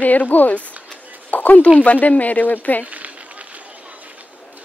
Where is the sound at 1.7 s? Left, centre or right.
Left.